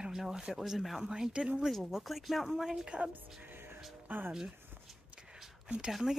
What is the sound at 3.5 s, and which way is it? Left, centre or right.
Music, right.